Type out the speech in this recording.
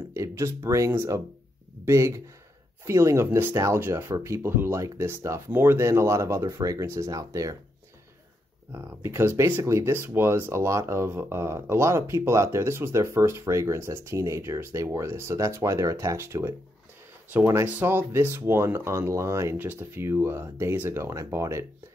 It just brings a big feeling of nostalgia for people who like this stuff, more than a lot of other fragrances out there. Because basically this was a lot of people out there, this was their first fragrance as teenagers. They wore this, so that's why they're attached to it. So when I saw this one online just a few days ago and I bought it,